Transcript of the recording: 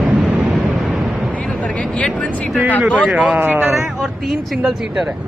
तीन उतर गए। ये ट्विन सीटर था, दो सीटर है और 3 सिंगल सीटर है।